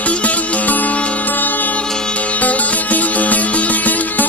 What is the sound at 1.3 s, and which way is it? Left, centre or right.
Music, left.